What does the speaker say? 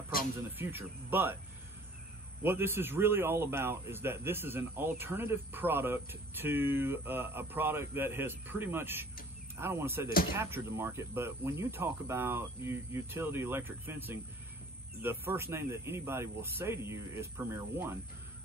Problems in the future. But what this is really all about is that this is an alternative product to a product that has pretty much, I don't want to say they've captured the market, but when you talk about utility electric fencing, the first name that anybody will say to you is Premier One.